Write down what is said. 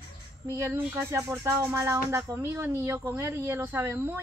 Miguel nunca se ha portado mala onda conmigo, ni yo con él, y él lo sabe muy